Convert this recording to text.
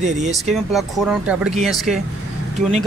दे रही है। इसके मैं प्लग खोल रहा हूँ, टैबलेट की है इसके ट्यूनिंग।